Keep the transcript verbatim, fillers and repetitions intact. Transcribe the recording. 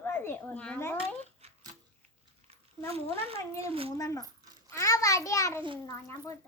മതി. ഒന്നിനെ എന്നാ മൂന്നെണ്ണം എങ്കിലും മൂന്നെണ്ണം. ആ വടി അറിഞ്ഞോ? ഞാൻ പോട്ടു.